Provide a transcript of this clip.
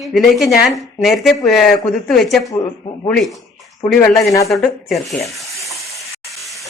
ഇതിലേക്ക് ഞാൻ നേരത്തെ കുതിർത്ത് വെച്ച പുളിവെള്ളം ഇതിനകത്തോട്ട് ചേർക്കുകയാണ്.